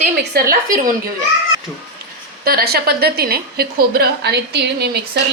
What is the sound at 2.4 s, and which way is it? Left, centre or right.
A woman's voice, right.